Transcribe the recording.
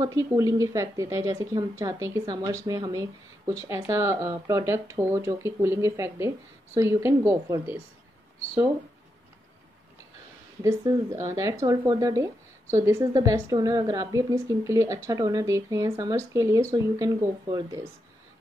ही cooling effect देता है। जैसे कि हम चाहते हैं कि समर्स में हमें कुछ ऐसा प्रोडक्ट हो जो कि cooling effect they, so you can go for this. So this is that's all for the day. So this is the best toner. अगर आप भी अपनी स्किन के लिए अच्छा टोनर देख रहे हैं समर्स के लिए, so you can go for this.